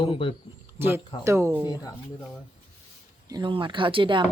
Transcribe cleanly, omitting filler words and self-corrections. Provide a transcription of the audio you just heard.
ลงไป เจ็ดโต เจ๊ดำพี่น้องเอ้ย ลงมัดข้าวเจ๊ดำ